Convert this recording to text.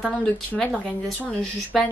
Nombre de kilomètres, l'organisation ne juge pas.